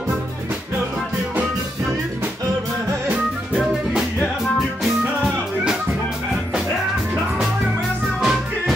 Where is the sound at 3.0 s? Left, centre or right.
Centre.